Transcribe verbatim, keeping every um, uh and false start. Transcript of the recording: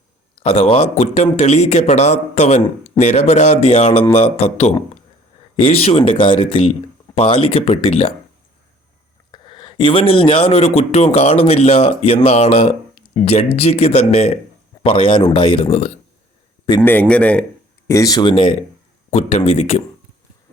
അഥവാ കുറ്റം തെളിയിക്കപ്പെടാത്തവൻ നിരപരാധിയാണെന്ന തത്വം യേശുവിന്റെ കാര്യത്തിൽ പാലിക്കപ്പെട്ടില്ല. ഇവനിൽ ഞാനൊരു കുറ്റവും കാണുന്നില്ല എന്നാണ് ജഡ്ജിക്ക് തന്നെ പറയാനുണ്ടായിരുന്നത്. പിന്നെ എങ്ങനെ യേശുവിനെ കുറ്റം വിധിക്കും?